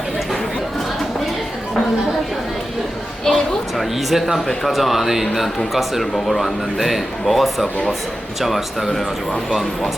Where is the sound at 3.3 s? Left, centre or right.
Centre.